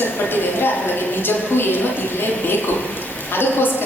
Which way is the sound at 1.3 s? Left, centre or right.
Left.